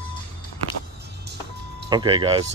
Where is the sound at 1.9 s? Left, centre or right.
Centre.